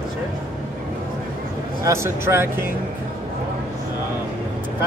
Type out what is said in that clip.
Asset tracking,